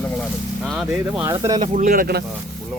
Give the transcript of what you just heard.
ആ അതെ, ഇത് വാഴത്തലല്ലേ ഫുള്ള് കിടക്കണ. ഫുള്ള്.